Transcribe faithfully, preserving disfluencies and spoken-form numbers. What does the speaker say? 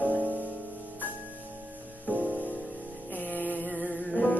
And